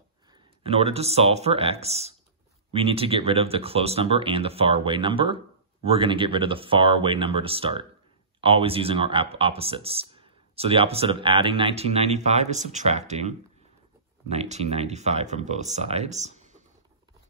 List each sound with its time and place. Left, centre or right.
0.3 s speech: centre